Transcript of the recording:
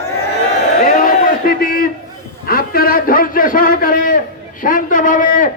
উপস্থিতি, আপনারা ধৈর্য সহকারে শান্তভাবে।